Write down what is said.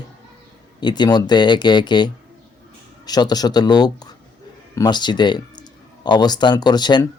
ইতিমধ্যে একে একে শত শত লোক মসজিদে অবস্থান করছেন।